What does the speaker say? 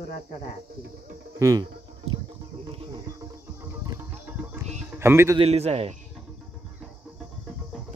हम भी तो दिल्ली से आए हैं।